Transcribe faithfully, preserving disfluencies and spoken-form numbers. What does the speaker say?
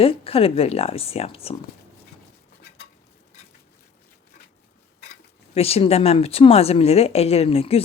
Karabiber ilavesi yaptım. Ve şimdi hemen bütün malzemeleri ellerimle güzel